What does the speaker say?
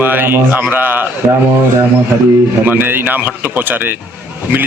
আমরা রাম রাম হরে হরে। মানে এই নামহট্ট প্রচারে।